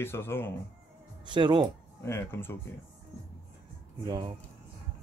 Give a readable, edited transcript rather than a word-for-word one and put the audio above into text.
있어서. 쇠로? 네, 금속이에요. 야.